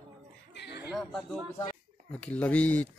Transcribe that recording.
बाकी लवी।